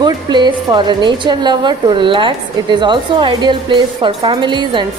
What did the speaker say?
Good place for a nature lover to relax. It is also ideal place for families and